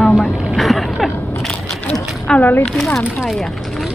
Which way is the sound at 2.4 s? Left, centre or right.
Left.